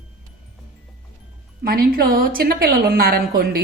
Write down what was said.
మన ఇంట్లో చిన్నపిల్లలు ఉన్నారనుకోండి.